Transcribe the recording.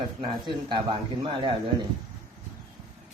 หน้าชื่นตาบานขึ้นมาแล้วเดี๋ยวนี้